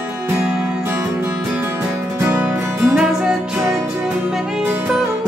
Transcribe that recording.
And as I try to make my